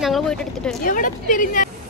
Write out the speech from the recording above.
ഞങ്ങൾ പോയിട്ട് എടുത്തിട്ട് വരാം. എവിടെ തിരിഞ്ഞ?